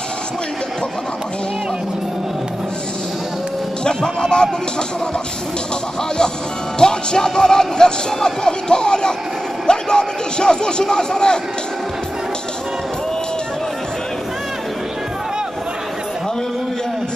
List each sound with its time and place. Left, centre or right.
3.8 s speech: left
6.8 s a man's voice: left